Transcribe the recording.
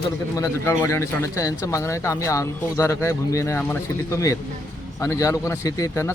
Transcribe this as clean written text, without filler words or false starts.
तालुक्यात मला जटाळवाडी आणि सणाच्या यांचं मागणं आहे की आम्ही अल्पउधारक आहे, भूमिहीन आहे, आम्हाला शेती कमी आहेत आणि ज्या लोकांना शेती आहे त्यांना.